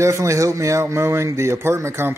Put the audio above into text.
Definitely helped me out mowing the apartment complex.